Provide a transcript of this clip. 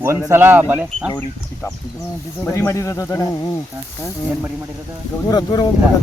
ಒಂದ್ಸಲ ಬಲೆ. ಗೌರಿ ಮರಿ ಮಾಡಿರೋದು ಅದನ್ನ. ಏನ್ ಮರಿ ಮಾಡಿರೋದು? ದೂರ ದೂರ ಹೋಗ್ಬೇಕು.